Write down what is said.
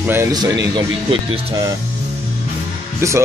Man, this ain't even gonna be quick this time. This a